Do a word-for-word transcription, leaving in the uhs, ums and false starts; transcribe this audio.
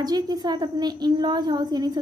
राजीव के साथ अपने in laws house यानी।